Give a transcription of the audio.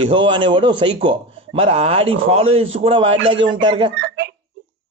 యెహోవా అనేవాడు సైకో. మరి ఆడి ఫాలోయర్స్ కూడా వాడిలాగే ఉంటారుగా.